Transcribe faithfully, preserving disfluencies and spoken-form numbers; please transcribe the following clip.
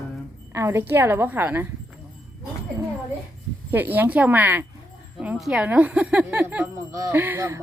เอาได้เกี่ยวแล้วบ่เขานะ เห็ดอิหยังเคี่ยวหมาก อิหยังเคี่ยวเนาะ มันก็